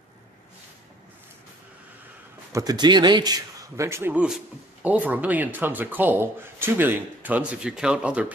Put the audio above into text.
But the D&H eventually moves over 1 million tons of coal, 2 million tons if you count other